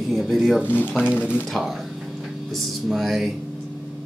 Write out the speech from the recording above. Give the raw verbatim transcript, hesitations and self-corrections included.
Making a video of me playing the guitar. This is my